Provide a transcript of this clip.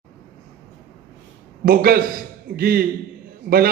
Bogus ઘી.